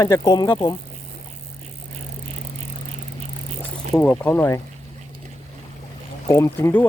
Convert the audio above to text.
มันจะกลมครับผม สู้กับเขาหน่อย กลมจริงด้วย